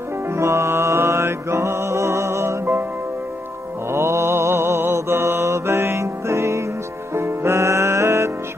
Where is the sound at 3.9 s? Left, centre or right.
Right.